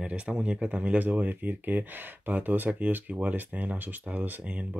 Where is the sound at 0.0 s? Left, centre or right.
Right.